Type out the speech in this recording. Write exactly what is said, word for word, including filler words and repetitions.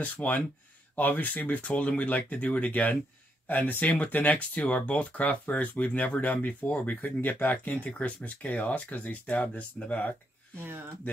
This one, obviously, we've told them we'd like to do it again. And the same with the next two are both craft fairs we've never done before. We couldn't get back into Christmas Chaos because they stabbed us in the back. Yeah.